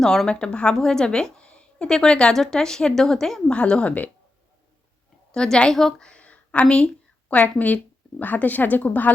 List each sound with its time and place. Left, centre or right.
0.0 s a woman's voice: centre
3.5 s speech: centre
5.3 s a woman's voice: centre
6.1 s a sound: left
8.2 s speech: left